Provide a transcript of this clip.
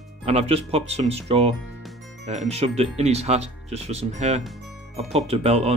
And I've just popped some straw and shoved it in his hat just for some hair. I popped a belt on.